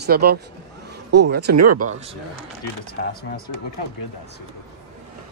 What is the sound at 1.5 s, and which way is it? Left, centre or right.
Speech, right.